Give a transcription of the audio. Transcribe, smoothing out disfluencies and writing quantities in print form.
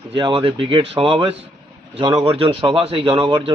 যে আমাদের ব্রিগেড সমাবেশ, জনগর্জন সভা, সেই জনগর্জন।